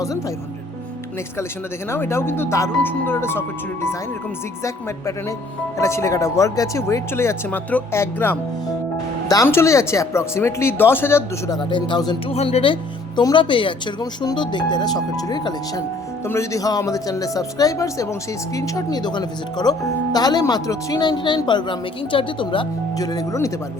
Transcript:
500। Next কালেকশনটা দেখে নাও। এটাও কিন্তু দারুণ সুন্দর একটা সকেট চুড়ির ডিজাইন। এরকম জিগজ্যাক ম্যাট প্যাটার্নে একটা ছিলে কাটা ওয়ার্ক গেছে। ওয়েট চলে যাচ্ছে মাত্র 1 গ্রাম। দাম চলে যাচ্ছে অ্যাপ্রক্সিমেটলি 10,200 টাকা। 10,200-এ তোমরা পেয়ে যাচ্ছ এরকম সুন্দর দেখতে একটা সকেট চুড়ির কালেকশন। তোমরা যদি হও আমাদের চ্যানেলের সাবস্ক্রাইবার্স এবং সেই স্ক্রিনশট নিয়ে দোকানে ভিজিট করো, তাহলে মাত্র 399 পার গ্রাম মেকিং চার্জে তোমরা জুয়েলারিগুলো নিতে পারবে।